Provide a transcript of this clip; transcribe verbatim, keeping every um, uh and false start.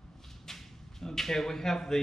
Okay, we have the